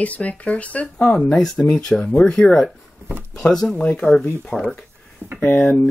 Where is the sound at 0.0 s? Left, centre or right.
Left; by 4.8 s centre.